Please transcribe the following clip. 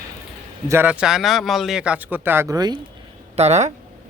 যারা চায়না মাল নিয়ে কাজ করতে আগ্রহী তারা।